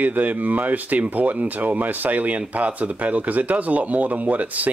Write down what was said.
The most important or most salient parts of the pedal, because it does a lot more than what it seems.